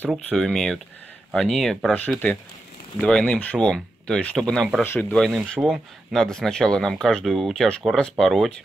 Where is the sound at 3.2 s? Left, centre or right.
Left.